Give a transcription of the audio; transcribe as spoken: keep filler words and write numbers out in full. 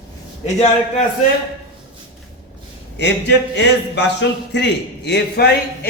এই যে আরেকটা আছে F Z S version three F I.